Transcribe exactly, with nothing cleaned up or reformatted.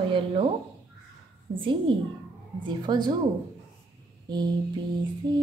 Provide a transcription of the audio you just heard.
Yellow. Z, Z for zoo. A B C.